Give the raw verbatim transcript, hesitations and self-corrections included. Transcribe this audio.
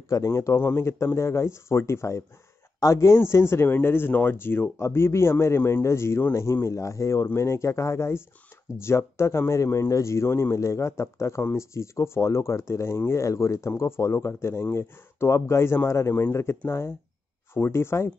करेंगे तो अब हमें कितना मिलेगा guys, forty five. Again since remainder is not zero, अभी भी हमें रिमाइंडर जीरो नहीं मिला है। और मैंने क्या कहा गाइस, जब तक हमें रिमाइंडर जीरो नहीं मिलेगा तब तक हम इस चीज़ को फॉलो करते रहेंगे, एल्गोरिथम को फॉलो करते रहेंगे। तो अब गाइस हमारा रिमाइंडर कितना है, फोर्टी फाइव।